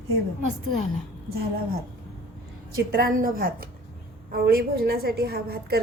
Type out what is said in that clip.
हे बघ. मस्त झाला. झाला भात, चित्रान्न भात. आवळी भोजनासाठी हा भात.